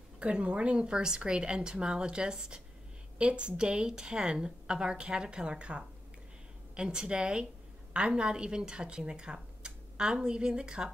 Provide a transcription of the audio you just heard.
Good morning, first grade entomologist. It's day 10 of our caterpillar cup. And today, I'm not even touching the cup. I'm leaving the cup.